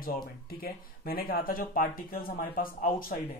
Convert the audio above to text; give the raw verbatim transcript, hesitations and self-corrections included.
Adsorbent, ठीक है। मैंने कहा था जो पार्टिकल्स हमारे पास आउटसाइड है।